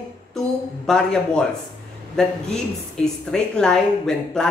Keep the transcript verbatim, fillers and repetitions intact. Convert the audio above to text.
Two variables that gives a straight line when plotted.